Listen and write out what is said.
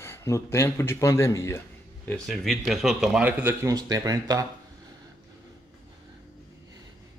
No tempo de pandemia. Esse vídeo, pensou, tomara que daqui uns tempos a gente tá.